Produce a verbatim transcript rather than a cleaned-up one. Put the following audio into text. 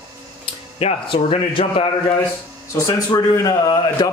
Yeah, so we're gonna jump at her, guys. So since we're doing a, a double